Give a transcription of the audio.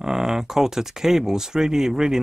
coated cables. Really, really